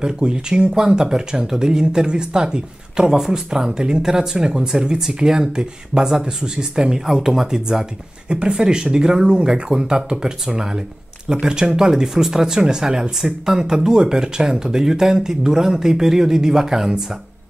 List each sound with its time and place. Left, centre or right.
0.0 s speech: right
13.6 s speech: right